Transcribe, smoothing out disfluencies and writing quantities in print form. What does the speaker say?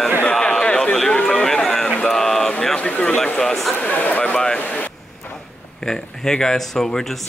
And we all believe we can win, and yeah, good luck to us. Bye bye. Okay. Hey guys, so we're just